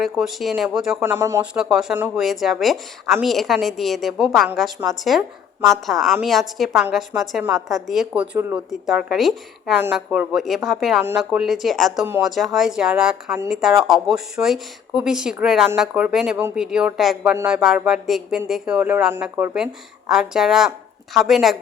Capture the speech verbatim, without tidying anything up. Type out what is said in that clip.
কষিয়ে নেব। যখন আমার মশলা কষানো হয়ে যাবে, আমি এখানে দিয়ে দেব পাঙ্গাস মাছের মাথা। আমি আজকে পাঙ্গাস মাছের মাথা দিয়ে কচুর লতির তরকারি রান্না করব। এভাবে রান্না করলে যে এত মজা হয়, যারা খাননি তারা অবশ্যই খুবই শীঘ্রই রান্না করবেন এবং ভিডিওটা একবার নয় বারবার দেখবেন, দেখে হলেও রান্না করবেন। আর যারা খাবেন এক।